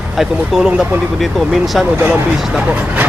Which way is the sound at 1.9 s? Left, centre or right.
Right.